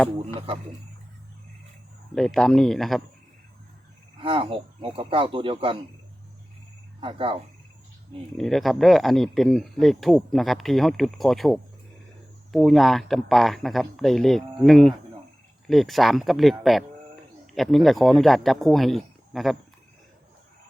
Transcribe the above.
0นะครับผม ได้ตามนี้นะครับ 56 6กับ9ตัวเดียวกัน59นี่ นี่นะครับเด้ออันนี้เป็นเลขทูบนะครับ ที่เขาจุดขอโชค ปูญาจำปานะครับ ได้เลข1เลข3กับเลข8แอดมินก็ขออนุญาตจับคู่ให้อีกนะครับ